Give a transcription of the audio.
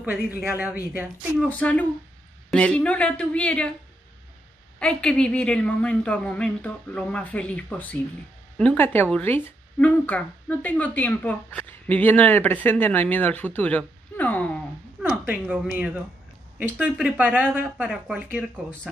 Pedirle a la vida? Tengo salud. Y si no la tuviera, hay que vivir el momento a momento lo más feliz posible. ¿Nunca te aburrís? Nunca, no tengo tiempo. Viviendo en el presente no hay miedo al futuro. No, no tengo miedo. Estoy preparada para cualquier cosa.